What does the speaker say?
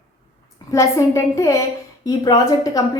Plus ఏంటంటే ఈ project complete.